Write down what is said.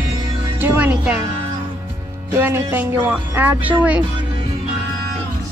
Do anything. Do anything you want. Actually,